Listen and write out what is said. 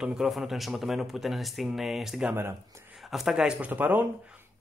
μικρόφωνο το ενσωματωμένο που ήταν στην κάμερα. Αυτά, guys, προς το παρόν.